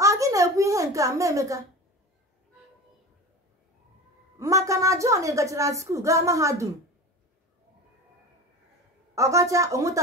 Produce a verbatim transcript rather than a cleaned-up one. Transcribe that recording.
Ọ gị na-ekwu ihe nke a, mma Emeka? Maka na John gachara school, gaa mahadum, ọ gacha onweta.